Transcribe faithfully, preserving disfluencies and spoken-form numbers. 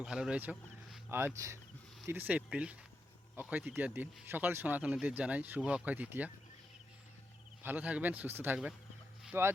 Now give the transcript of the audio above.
ভালো রয়েছো। আজ তিরিশে এপ্রিল, অক্ষয় তৃতীয়ার দিন। সকল সনাতনীদের জানাই শুভ অক্ষয় তৃতীয়া। ভালো থাকবেন, সুস্থ থাকবেন। তো আজ।